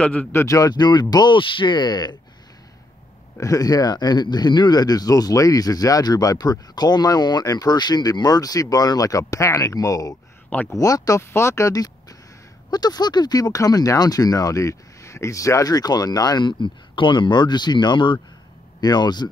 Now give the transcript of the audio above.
The judge knew it was bullshit. Yeah, and they knew that those ladies exaggerated by calling 911 and pushing the emergency button like a panic mode. Like, what the fuck are these? What the fuck is people coming down to nowadays? Exaggerate, calling the emergency number, you know,